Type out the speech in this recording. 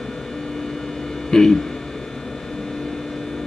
Eight.